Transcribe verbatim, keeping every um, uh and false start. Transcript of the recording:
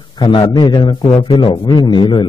ขนาดนี้ยังกลัวผีหลอกวิ่งหนีเลย